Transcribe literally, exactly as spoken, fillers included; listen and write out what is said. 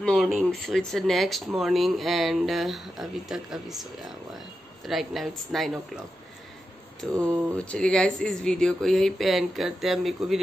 Morning, so it's the next morning and अभी तक अभी सोया हुआ है। Right now it's nine o'clock. तो चलिए गाइस, इस वीडियो को यहीं पे एंड करते हैं। मेरे को भी।